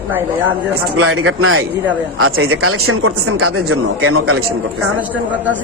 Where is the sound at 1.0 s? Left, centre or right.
Right.